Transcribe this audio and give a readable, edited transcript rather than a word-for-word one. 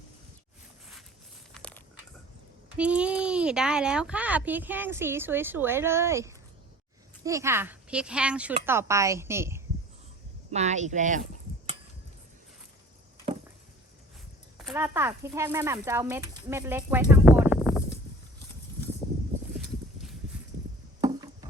นี่ได้แล้วค่ะพริกแห้งสีสวยๆเลย นี่ค่ะพริกแห้งชุดต่อไปนี่ มาอีกแล้ว เวลาตากพริกแห้งแม่แหม่มจะเอาเม็ดเล็กไว้ข้างบน